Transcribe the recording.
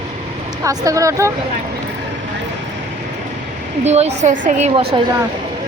আস্তে করে ওঠো, দিয়ে ওই শেষে গিয়ে বসো। না।